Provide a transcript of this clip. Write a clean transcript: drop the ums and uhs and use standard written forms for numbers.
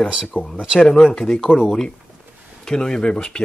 Della seconda. C'erano anche dei colori che non vi avevo spiegato.